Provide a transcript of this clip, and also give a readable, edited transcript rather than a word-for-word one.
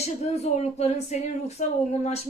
Yaşadığın zorlukların senin ruhsal olgunlaşma